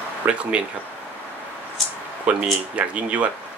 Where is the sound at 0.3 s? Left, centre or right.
Centre.